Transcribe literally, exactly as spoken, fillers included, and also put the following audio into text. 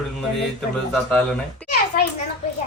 मध्ये तेवढं जाता आलं नाही. त्या साईडला नको.